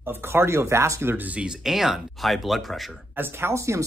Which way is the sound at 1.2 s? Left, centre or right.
Right.